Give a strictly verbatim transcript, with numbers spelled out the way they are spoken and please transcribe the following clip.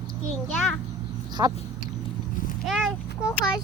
กิ่งหญ้า ครับ เอ้ยกูเคย